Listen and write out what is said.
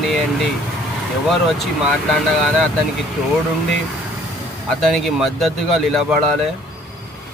ఎవరు వచ్చి మాట్లాడినా కానీ అతనికి తోడుండి అతనికి మద్దతుగా నిలబడాలి.